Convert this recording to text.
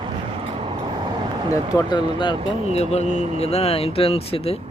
இந்த தோட்டத்தில் தான் இருக்கும். இங்கே தான் என்ட்ரன்ஸ் இது.